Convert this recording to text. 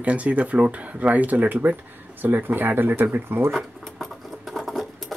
You can see the float raised a little bit, so let me add a little bit more.